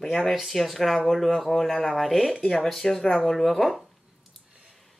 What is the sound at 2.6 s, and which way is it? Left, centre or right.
Speech, centre.